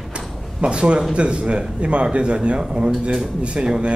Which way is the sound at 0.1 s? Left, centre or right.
Right.